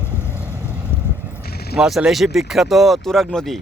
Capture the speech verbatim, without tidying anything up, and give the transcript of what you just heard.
মাশাআল্লাহ, এই বিখ্যাত তুরাগ নদী।